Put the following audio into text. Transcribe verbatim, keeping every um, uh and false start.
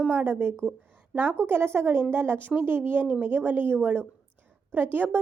ಮಾಡಬೇಕು. ನಾಲ್ಕು ಕೆಲಸಗಳಿಂದ ಲಕ್ಷ್ಮೀ ದೇವಿಯ ನಿಮಗೆ ಒಲಿಯುವಳು. ಪ್ರತಿಯೊಬ್ಬ.